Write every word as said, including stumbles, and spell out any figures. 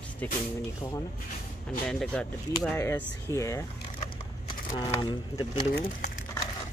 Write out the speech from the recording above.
Lipstick in unicorn. And then they got the B Y S here, um, the blue.